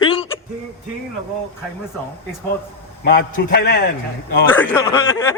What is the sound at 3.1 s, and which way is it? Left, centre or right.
Speech, left.